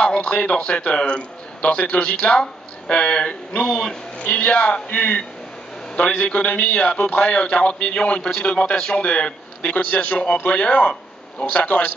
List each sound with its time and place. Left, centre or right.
0.0 s a man's voice: left
4.2 s speech: left
7.2 s a man's voice: left
9.6 s speech: left
10.6 s speech: left